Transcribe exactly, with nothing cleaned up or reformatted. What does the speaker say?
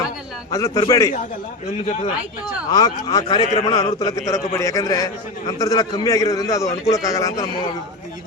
ಅದನ್ನ ತರಬೇಡಿ. ಆ ಆ ಕಾರ್ಯಕ್ರಮನ ಹನೂರು ತಾಲೂಕಿಗೆ ತರಕೋಬೇಡಿ. ಯಾಕಂದ್ರೆ ಅಂತರ್ಜಲ ಕಮ್ಮಿ ಆಗಿರೋದ್ರಿಂದ ಅದು ಅನುಕೂಲಕ್ಕಾಗಲ್ಲ ಅಂತ ನಮ್ಮ.